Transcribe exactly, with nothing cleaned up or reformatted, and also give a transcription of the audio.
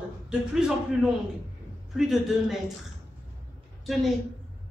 De plus en plus longue, plus de deux mètres. Tenez.